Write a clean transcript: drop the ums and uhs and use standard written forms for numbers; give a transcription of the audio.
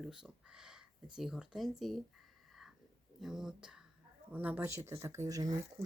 Плюсом цій гортензії. От. Вона, бачите, такий вже мій кущ.